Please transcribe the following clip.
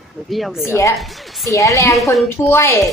มันเพียบเลย เสียแรงคนช่วย